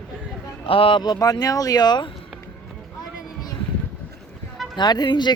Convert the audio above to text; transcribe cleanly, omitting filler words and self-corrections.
Aa, baban ne alıyor? Nereden inecek?